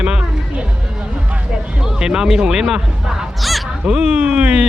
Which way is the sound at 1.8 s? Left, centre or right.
Centre.